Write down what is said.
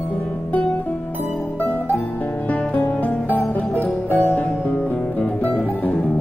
(no speech)